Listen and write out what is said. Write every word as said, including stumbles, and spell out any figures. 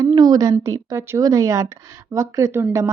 ತನ್ನೋ ದಂತಿ ಪ್ರಚೋದಯಾತ್. ವಕ್ರತುಂಡ.